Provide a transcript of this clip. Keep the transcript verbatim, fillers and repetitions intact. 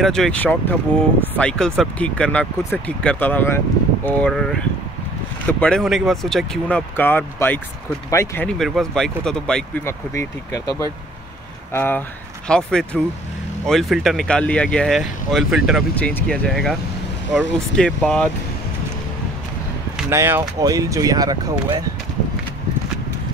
मेरा जो एक शौक़ था वो साइकिल सब ठीक करना, खुद से ठीक करता था मैं। और तो बड़े होने के बाद सोचा क्यों ना अब कार, बाइक, खुद बाइक है नहीं मेरे पास, बाइक होता तो बाइक भी मैं खुद ही ठीक करता, but half way through oil filter निकाल लिया गया है। ऑयल फ़िल्टर अभी चेंज किया जाएगा और उसके बाद नया ऑयल जो यहाँ रखा हुआ है।